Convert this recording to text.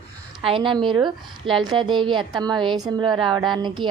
అయినా మీరు లలితాదేవి అత్తమ్మ వేషంలో రావడానికి.